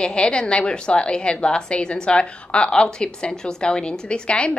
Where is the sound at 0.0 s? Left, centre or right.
Left.